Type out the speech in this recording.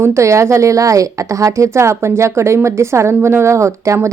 तयार झालेला आहे. आता हा ठेचा आपण ज्या कढईमध्ये सारण बनवणार आहोत त्यामध्ये.